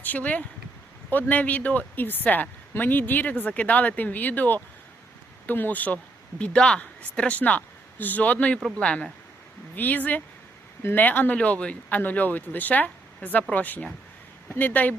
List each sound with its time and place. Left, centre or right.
0.0 s speech: left
6.4 s speech: centre